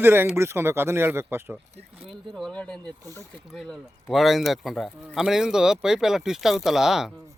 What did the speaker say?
ಹೆಂಗೆ ಬಿಡಿಸ್ಕೊಬೇಕು ಅದನ್ನು ಹೇಳ್ಬೇಕು ಫಸ್ಟು. ಚಿಕ್ಕ ಬೀಲ್ದಿರ ಹೊರಗಡೆಯಿಂದ ಎತ್ಕೊಂಡ್ರೆ ಚಿಕ್ಕ ಬೀಳಲ್ಲ. ಹೊರಗಡೆಯಿಂದ ಎತ್ಕೊಂಡ್ರೆ. ಆಮೇಲೆ ಇನ್ನೊಂದು ಪೈಪ್ ಎಲ್ಲ ಟ್ವಿಸ್ಟ್ ಆಗುತ್ತಲ್ಲ.